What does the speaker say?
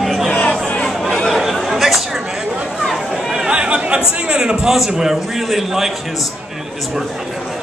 Next year, man. I'm saying that in a positive way. I really like his work.